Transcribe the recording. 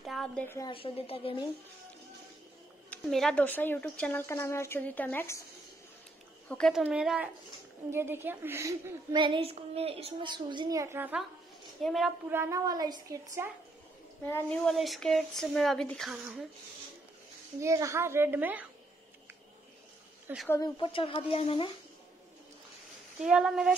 क्या आप देख रहे हैं हर्षोदिता गेमिंग। मेरा दूसरा यूट्यूब चैनल का नाम है हर्षोदिता मैक्स। ओके, तो मेरा ये देखिए मैंने इसमें शूज ही नहीं हट रहा था। ये मेरा पुराना वाला स्केट्स है, मेरा न्यू वाला स्केट्स मैं अभी दिखा रहा हूँ। ये रहा रेड में, इसको भी ऊपर चढ़ा दिया है मैंने। तो ये वाला मेरा।